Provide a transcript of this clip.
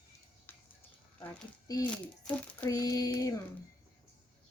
สปาเกตตี้ซุปครีม